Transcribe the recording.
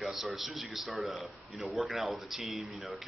Start as soon as you can start, working out with the team,